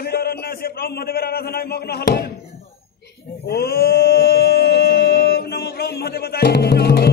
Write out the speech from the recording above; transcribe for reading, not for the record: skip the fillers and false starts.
অরণ্যে এসে ব্রহ্মদেবের আরাধনায় মগ্ন হলেন। ওম নমো ব্রহ্মদেবতায়।